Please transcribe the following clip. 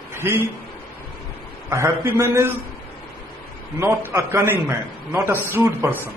A happy man is not a cunning man, not a shrewd person.